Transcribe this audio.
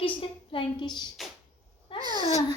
Kiss they, flying kiss.